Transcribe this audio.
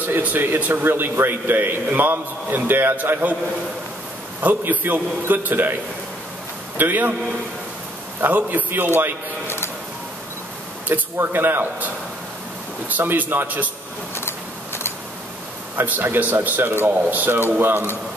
It's a really great day. And moms and dads, I hope you feel good today. Do you? I hope you feel like it's working out. Somebody's not just, I guess I've said it all. So.